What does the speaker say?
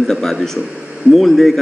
پاتې شو. مول دی.